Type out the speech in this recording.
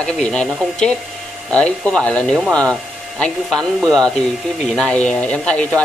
Cái vỉ này nó không chết. Đấy, có phải là nếu mà anh cứ phán bừa thì cái vỉ này em thay cho.